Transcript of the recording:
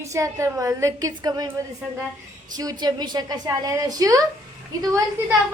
मिशा तर मला नक्कीच कमेंटमध्ये सांगा, शिवच्या मिशा कशा आल्या ना. शिव, इथं वरती दाखव.